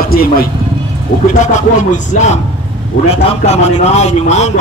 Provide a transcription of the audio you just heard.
Mic. Ukitaka kuwa Muislamu unatamka maneno haya nyuma yangu.